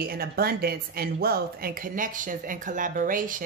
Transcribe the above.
And abundance and wealth and connections and collaboration.